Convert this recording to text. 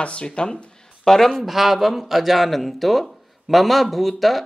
Asritam param bhavam ajananto mama bhuta.